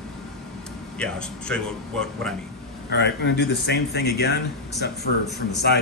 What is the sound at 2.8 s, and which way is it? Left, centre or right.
A man's voice, left.